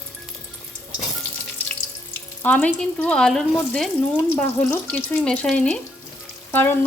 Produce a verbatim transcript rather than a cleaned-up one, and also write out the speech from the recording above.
আমি কিন্তু আলুর মধ্যে নুন বা হলুদ কিছুই মেশাইনি, কারণ।